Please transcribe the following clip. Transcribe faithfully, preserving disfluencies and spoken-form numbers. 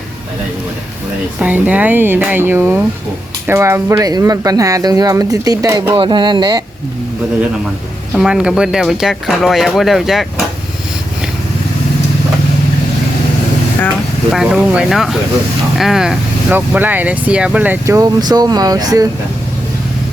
ไปได้อยู่บ่เนี่ยบ่ได้ ไปได้ได้อยู่ โอ้ แต่ว่าบ่ได้มันปัญหาตรงที่ว่ามันสิติดได้บ่เท่านั้นแหละ บ่ได้เยอะน้ำมัน น้ำมันก็เบิดแล้วบ่จักเขาลอยเอาเบิดแล้วบ่จักเอาปลาลุงไว้เนาะ เปิดเพิ่มเนาะ อ่าลกบ่ได้เลยเสียบ่ได้โจมส้มเอาซื้อ